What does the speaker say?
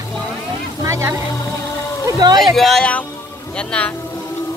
Thấy ghê không? Nhìn nè.